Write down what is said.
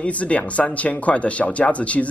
一支两三千块的小家子气。